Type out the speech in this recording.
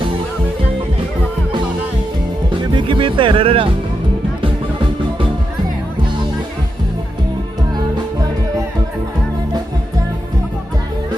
คลิปนี้คลิปพิเศษเลยนะเนี่ย